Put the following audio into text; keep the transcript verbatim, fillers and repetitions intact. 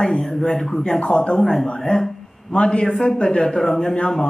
ရင်အလွယ်တကူပြန်ခေါ်သုံးနိုင်ပါတယ်။ Multi effect pedal တော်တော်များများမှာ။